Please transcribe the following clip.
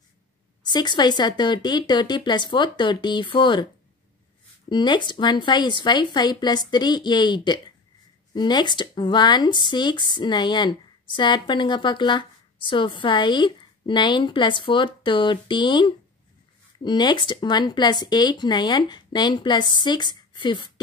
6 5 are 30, 30 plus 4, 34. Next 1 5 is 5, 5 plus 3, 8. Next 1 6 9. So add பண்ணுங்க பார்க்கலாம். So 5, 9 plus 4, 13. Next 1 plus 8, 9, 9 plus 6, 15.